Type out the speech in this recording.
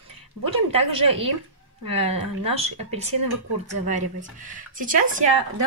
Будем также и наш апельсиновый курд заваривать. Сейчас я